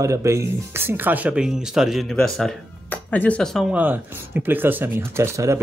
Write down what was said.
Bem, que se encaixa bem em história de aniversário. Mas isso é só uma implicância minha, que a história é bem.